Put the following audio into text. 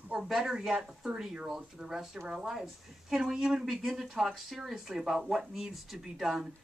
Or better yet, a 30-year-old for the rest of our lives? Can we even begin to talk seriously about what needs to be done?